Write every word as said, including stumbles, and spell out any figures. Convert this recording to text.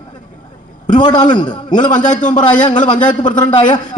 ഒരുപാട് ആളുണ്ട്. നിങ്ങൾ പഞ്ചായത്ത് മെമ്പറായ, നിങ്ങൾ പഞ്ചായത്ത് പ്രസിഡന്റായ.